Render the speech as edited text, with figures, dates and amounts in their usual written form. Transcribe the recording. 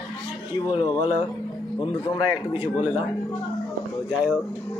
কি বলবো বলো বন্ধু, তোমরা একটু কিছু বলে দাও। তো যাই হোক।